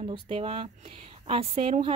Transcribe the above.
Cuando usted va a hacer un